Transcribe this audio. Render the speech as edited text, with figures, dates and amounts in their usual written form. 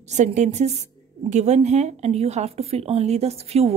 Sentences given है and you have to fill only the few.